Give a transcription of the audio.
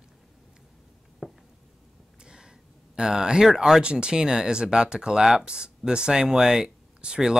I hear Argentina is about to collapse the same way Sri